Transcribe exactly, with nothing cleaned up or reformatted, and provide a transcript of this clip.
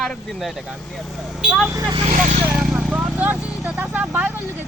আরেকদিন না এটা আমি নিয়ে আসবো। তোর জন্য একদম দশ টাকা। তোর জিনিস তো তাছাড়া বাই করলে।